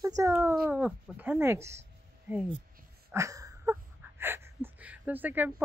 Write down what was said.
Goed zo. Mechanics. Hey. Dat is ik een.